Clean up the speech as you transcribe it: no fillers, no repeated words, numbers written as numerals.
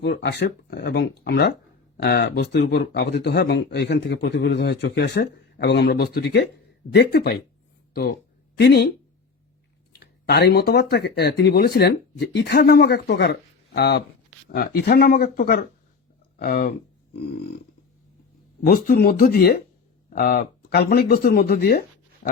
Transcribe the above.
আসে এবং আমরা বস্তুর উপর আপতিত হয় এবং এখান থেকে প্রতিফলিত হয়ে চোখে আসে এবং আমরা বস্তুটিকে দেখতে পাই। তো তিনি তার এই মতবাদটাকে তিনি বলেছিলেন যে ইথার নামক এক প্রকার বস্তুর মধ্য দিয়ে, কাল্পনিক বস্তুর মধ্য দিয়ে।